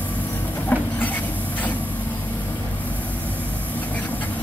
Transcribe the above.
(no speech)